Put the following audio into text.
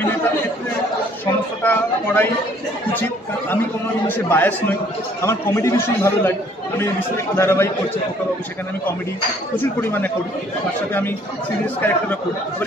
অভিনেতার ক্ষেত্রে সমস্তটা করাই উচিত, কারণ আমি কোনো জিনিসে বায়াস নই। আমার কমেডি ভীষণ ভালো লাগে। আমি রিসেন্টলি একটা ধারাবাহিক করছি খোকাবাবু, সেখানে আমি কমেডি প্রচুর পরিমাণে করি, তার সাথে আমি সিরিয়াস ক্যারেক্টারও করি। আবার।